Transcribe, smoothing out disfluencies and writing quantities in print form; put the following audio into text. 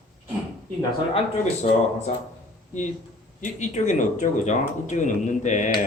이 나사 안쪽에서 항상 이쪽에는 없죠, 그죠? 이쪽에는 없는데.